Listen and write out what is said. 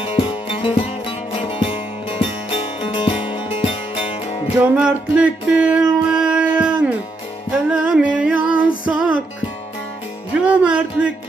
Cömertlik bilmeyen ele mi yansak? Cömertlik.